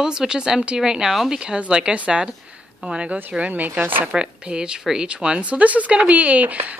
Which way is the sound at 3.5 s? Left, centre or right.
Right.